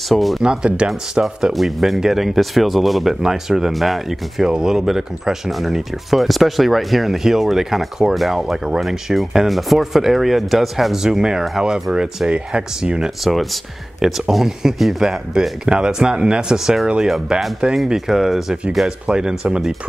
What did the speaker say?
So not the dense stuff that we've been getting. This feels a little bit nicer than that. You can feel a little bit of compression underneath your foot, especially right here in the heel where they kind of core it out like a running shoe. And then the forefoot area does have Zoom Air. However, it's a hex unit, so it's only that big. Now that's not necessarily a bad thing, because if you guys played in some of the